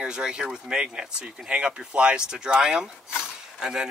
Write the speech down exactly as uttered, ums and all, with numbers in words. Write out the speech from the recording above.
Right here with magnets, so you can hang up your flies to dry them, and then